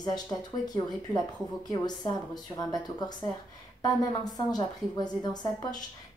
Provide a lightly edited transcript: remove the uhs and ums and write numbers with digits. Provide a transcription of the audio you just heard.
Visage tatoué qui aurait pu la provoquer au sabre sur un bateau corsaire, pas même un singe apprivoisé dans sa poche.